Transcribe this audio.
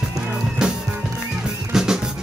No.